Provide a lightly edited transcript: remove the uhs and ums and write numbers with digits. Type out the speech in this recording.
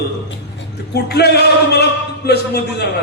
ते कुठल्या गावात तुम्हाला प्लस मध्ये जाणार?